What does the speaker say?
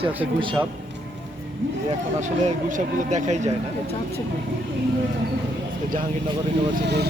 আছে গুইসাপ। এখন আসলে গুইসাপগুলো দেখাই যায় না। আজকে জাহাঙ্গীরনগর ইউনিভার্সিটির।